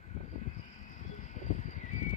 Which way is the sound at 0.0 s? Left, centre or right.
Left.